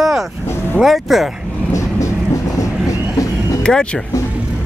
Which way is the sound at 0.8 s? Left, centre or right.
Centre.